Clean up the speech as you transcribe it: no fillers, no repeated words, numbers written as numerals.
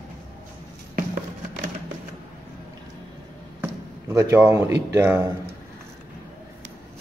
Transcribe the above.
Chúng ta cho một ít.